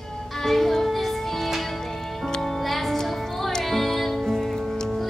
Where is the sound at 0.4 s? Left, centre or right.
Centre.